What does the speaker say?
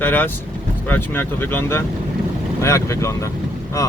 Teraz sprawdźmy, jak to wygląda. No jak wygląda? O,